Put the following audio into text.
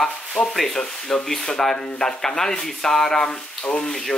Ho preso, l'ho visto dal canale di Sara Home.